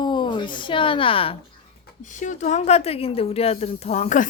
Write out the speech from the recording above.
오, 시안아. 시우도 한가득인데 우리 아들은 더 한가득.